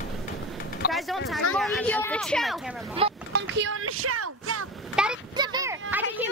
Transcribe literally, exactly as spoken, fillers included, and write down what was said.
Guys, don't tag me. I'm, I'm Monkey on the shelf. fixing my camera mod. Monkey on the shelf. Yeah, that is a bear. I can